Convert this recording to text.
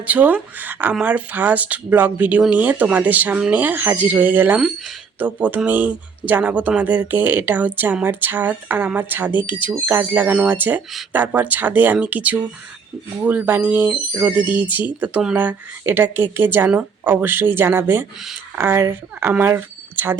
আছো? আমার first blog video নিয়ে তোমাদের সামনে হাজির হয়ে গেলাম। তো প্রথমেই জানাবো তোমাদেরকে, এটা হচ্ছে আমার ছাদ, আর আমার ছাদে কিছু গাছ লাগানো আছে। তারপর ছাদে আমি কিছু গুল বানিয়ে রোদে দিয়েছি। তো তোমরা এটা কে কে জানো অবশ্যই জানাবে। আর আমার ছাদে।